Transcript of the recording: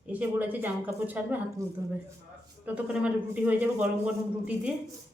এসে বলেছে জামা কাপড় ছাড়বে, হাত মুখ ধোবে। ততক্ষণে আমার রুটি হয়ে যাবে, গরম গরম রুটি দিয়ে।